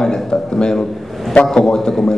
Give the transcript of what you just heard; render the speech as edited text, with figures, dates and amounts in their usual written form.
Painetta, että me ei ollut pakko voitto, kun meillä